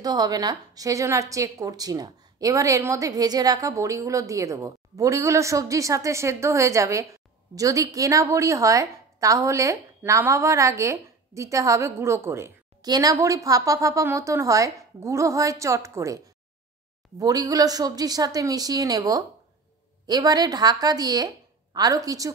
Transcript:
হবে না, সেজন্য আর চেক করছি না। এবার এর মধ্যে ভেজে রাখা বড়িগুলো দিয়ে দেবো। বড়িগুলো সবজির সাথে সেদ্ধ হয়ে যাবে। যদি কেনা বড়ি হয় তাহলে নামাবার আগে দিতে হবে গুঁড়ো করে। কেনা বড়ি ফাঁপা ফাঁপা মতন হয়, গুঁড়ো হয় চট করে। বড়িগুলো সবজির সাথে মিশিয়ে নেব। এবারে ঢাকা দিয়ে আরও কিছু।